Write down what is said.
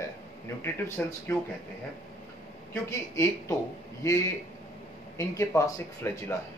Nutritive sales क्यों कहते हैं? क्योंकि एक तो ये इनके पास एक फ्लैजिला है।